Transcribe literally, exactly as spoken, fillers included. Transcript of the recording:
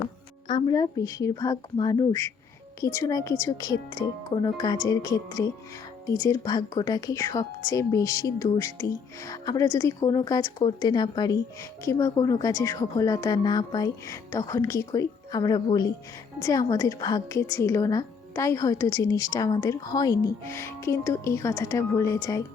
আমরা বেশিরভাগ মানুষ কিছু না কিছু ক্ষেত্রে, কোনো কাজের ক্ষেত্রে নিজের ভাগ্যটাকে সবচেয়ে বেশি দোষ দিই। আমরা যদি কোনো কাজ করতে না পারি কিংবা কোনো কাজে সফলতা না পাই, তখন কী করি? আমরা বলি যে আমাদের ভাগ্যে ছিল না, তাই হয়তো জিনিসটা আমাদের হয়নি। কিন্তু এই কথাটা ভুলে যাই।